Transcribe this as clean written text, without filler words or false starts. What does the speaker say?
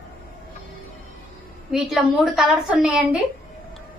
వీటిలో 3 కలర్స్ ఉన్నాయండి.